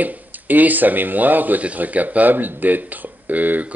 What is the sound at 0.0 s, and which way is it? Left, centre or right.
Speech, right.